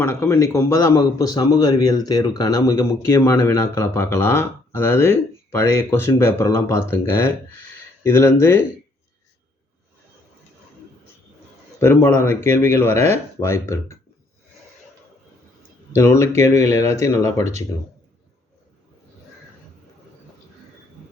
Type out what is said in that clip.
வணக்கம். இன்றைக்கி 9ஆம் வகுப்பு சமூக அறிவியல் தேர்வுக்கான மிக முக்கியமான வினாக்களை பார்க்கலாம். அதாவது பழைய கொஸ்டின் பேப்பரெல்லாம் பார்த்துங்க. இதுலேருந்து பெரும்பாலான கேள்விகள் வர வாய்ப்பு இருக்குது. இதில் உள்ள கேள்விகள் எல்லாத்தையும் நல்லா படிச்சுக்கணும்.